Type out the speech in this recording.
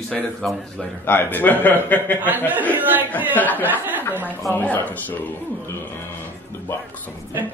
You say this because I want this later. All right, baby. I knew you liked it. As long as I can show the box.